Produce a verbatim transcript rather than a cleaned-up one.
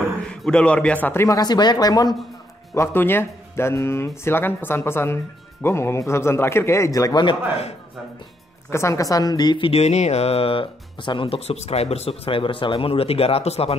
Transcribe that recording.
Udah luar biasa. Terima kasih banyak Lemon waktunya, dan silakan pesan-pesan. Gue mau ngomong pesan-pesan terakhir kayak jelek banget. Kesan-kesan di video ini, eh, pesan untuk subscriber-subscriber Lemon udah tiga ratus delapan.